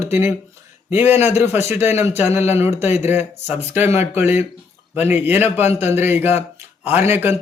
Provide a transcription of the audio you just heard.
ಕೊಡ್ತೀನಿ. ನೀವೇನಾದರೂ first time ನಮ್ಮ ಚಾನಲ್ನ ನೋಡ್ತಾ ಇದ್ದರೆ ಸಬ್ಸ್ಕ್ರೈಬ್ ಮಾಡ್ಕೊಳ್ಳಿ. ಬನ್ನಿ, ಏನಪ್ಪ ಅಂತಂದರೆ ಈಗ ಆರನೇ ಕಂತು.